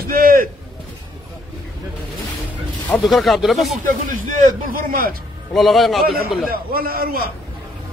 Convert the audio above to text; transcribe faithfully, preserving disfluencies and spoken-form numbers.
جديد. عبدو كرك عبدو لاباس؟ تاكل جديد بالفرماج. والله لا غاية عبدو، الحمد لله. ولا أروع.